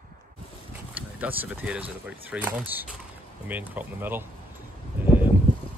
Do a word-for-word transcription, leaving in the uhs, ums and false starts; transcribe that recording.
That's the potatoes at about three months. The main crop in the middle. Um,